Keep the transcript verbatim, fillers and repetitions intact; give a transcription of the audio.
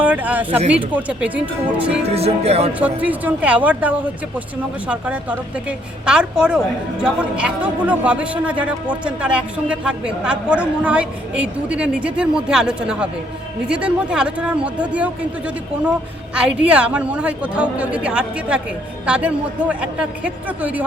Submit করছে, present করছে এবং ছত্রিশ জনকে অ্যাওয়ার্ড দেওয়া হচ্ছে পশ্চিমবঙ্গ সরকারের তরফ থেকে। তারপরেও যখন এতগুলো গবেষণা যারা করছেন তারা একসঙ্গে থাকবেন, তারপরেও মনে হয় এই দুদিনে নিজেদের মধ্যে আলোচনা হবে। নিজেদের মধ্যে আলোচনার মধ্য দিয়েও কিন্তু যদি কোনো আইডিয়া আমার মনে হয় কোথাও কেউ যদি আটকে থাকে, তাদের মধ্যেও একটা ক্ষেত্র তৈরি।